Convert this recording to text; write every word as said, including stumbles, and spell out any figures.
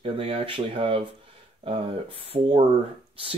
And they actually have uh, four